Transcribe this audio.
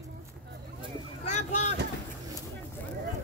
Grandpa.